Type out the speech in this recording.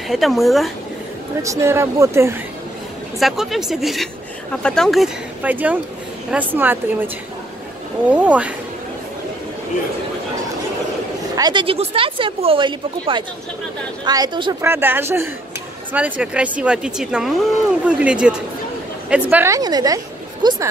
Это мыло ручной работы. Закупимся, говорит, а потом, говорит, пойдем рассматривать. О! А это дегустация плова или покупать? Это уже продажа. А, это уже продажа. Смотрите, как красиво, аппетитно выглядит. Это с бараниной, да? Вкусно?